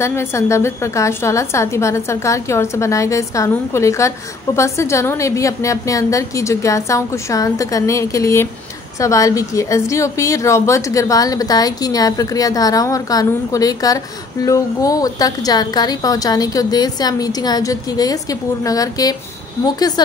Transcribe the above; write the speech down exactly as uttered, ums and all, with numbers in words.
में संदर्भित प्रकाश डाला। साथ ही भारत सरकार की ओर से बनाए गए इस कानून को लेकर उपस्थित जनों ने भी अपने अपने अंदर की जिज्ञासाओं को शांत करने के लिए सवाल भी किए। एसडीओपी रॉबर्ट गिरवाल ने बताया कि न्याय प्रक्रिया धाराओं और कानून को लेकर लोगों तक जानकारी पहुंचाने के उद्देश्य से मीटिंग आयोजित की गई। इसके पूर्व नगर के मुख्य।